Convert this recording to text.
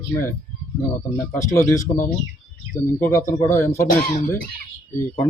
మేము అతన్ని కస్టడీలో తీసుకున్నాము. ఇంకొక అతను కూడా ఇన్ఫర్మేషన్ ఉంది. ఈ కొండ.